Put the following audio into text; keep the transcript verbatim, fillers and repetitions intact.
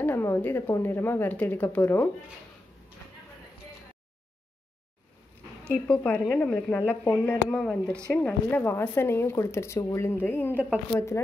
நம்ம வந்து இதை பொன்னிறமாக வறுத்து எடுக்க போகிறோம். இப்போ பாருங்கள், நம்மளுக்கு நல்லா பொன்னிறமாக வந்துருச்சு. நல்ல வாசனையும் கொடுத்துருச்சு உளுந்து. இந்த பக்குவத்தில்.